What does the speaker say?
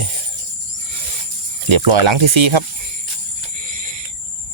เรียบร้อยหลังที่สี่ครับ